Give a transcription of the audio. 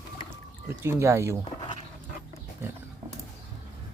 ตัวจริงใหญ่อยู่ เนี่ย